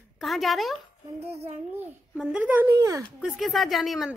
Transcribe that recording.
कहाँ जा रहे हो? मंदिर जानी है। मंदिर जानी है? किसके साथ जानी है मंदिर?